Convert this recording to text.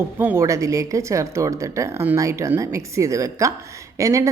ഉപ്പും കൂടെ അതിലേക്ക് ചേർത്ത് കൊടുത്തിട്ട് നന്നായിട്ടൊന്ന് മിക്സ് ചെയ്ത് വെക്കാം. എന്നിട്ട്